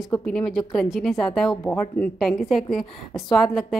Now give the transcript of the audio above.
इसको पीने में जो क्रंचीनेस आता है वो बहुत टैंगी से स्वाद लगता है।